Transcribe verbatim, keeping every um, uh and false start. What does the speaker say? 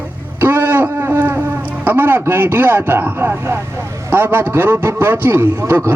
કે અમારા ગઈઢિયા હતા, આ વાત ઘર સુધી પહોંચી તો.